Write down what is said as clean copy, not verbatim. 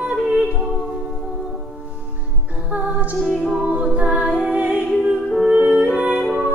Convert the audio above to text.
人、火事を耐えゆく。